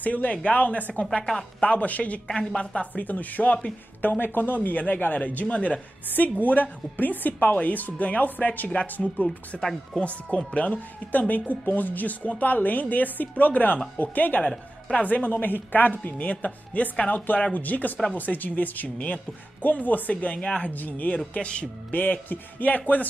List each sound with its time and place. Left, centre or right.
0.0 s speech: left
1.1 s a woman's voice: centre
1.6 s speech: left
2.2 s speech: centre
2.9 s speech: left
4.0 s speech: left
6.0 s speech: left
20.3 s speech: left
20.6 s speech: left
21.3 s speech: left
21.9 s speech: left